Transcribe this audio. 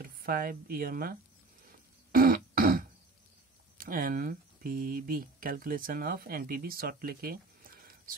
5 इयरमा NPV, calculation of NPV short लेखेँ।